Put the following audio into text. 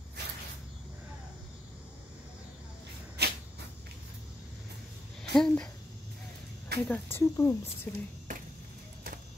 And I got two brooms today.